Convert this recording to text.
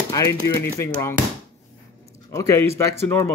I didn't do anything wrong. Okay, he's back to normal.